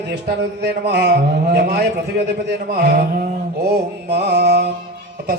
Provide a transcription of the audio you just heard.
જ્યેષ્ઠાધિપતે નમઃ. યમાય પૃથિવ્યધિપતે નમઃ. ઓમ.